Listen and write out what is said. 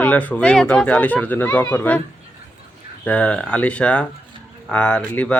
সবাই মোটামুটি আলিশার জন্য দোয়া করবেন। আলিশা আর লিবা।